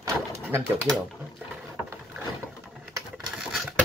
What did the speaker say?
50 chứ bộ.